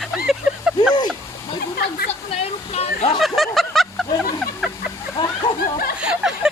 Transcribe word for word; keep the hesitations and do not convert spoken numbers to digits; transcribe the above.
May bumagsak na eroplano.